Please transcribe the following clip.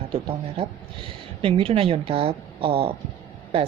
ถูกต้องนะครับ 1 มิถุนายนครับ ออก